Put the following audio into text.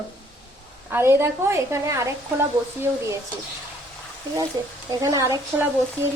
আর এই দেখো এখানে আরেক খোলা বসিয়েও দিয়েছি, ঠিক আছে, এখানে আরেক খোলা বসিয়ে।